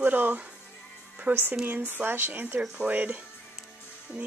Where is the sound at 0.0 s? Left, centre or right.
Right.